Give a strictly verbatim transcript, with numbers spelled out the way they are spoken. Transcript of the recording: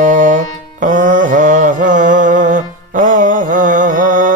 ఆహా ఆహా.